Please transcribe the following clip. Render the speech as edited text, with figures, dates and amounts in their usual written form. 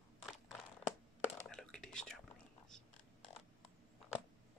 Hello Kitty is Japanese.